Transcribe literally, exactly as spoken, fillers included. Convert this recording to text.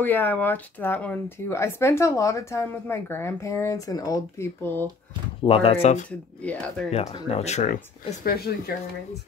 Oh yeah, I watched that one too. I spent a lot of time with my grandparents, and old people are Love that stuff. Into, yeah, they're into Yeah, no, true. Especially Germans.